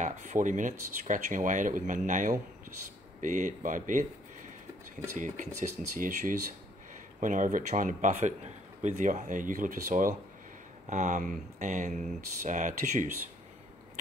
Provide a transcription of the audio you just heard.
About 40 minutes scratching away at it with my nail, just bit by bit. So you can see consistency issues. Went over it trying to buff it with the eucalyptus oil and tissues.